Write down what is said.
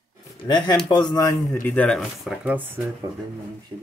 Lechem Poznań, liderem Ekstraklasy, podejmą musieli.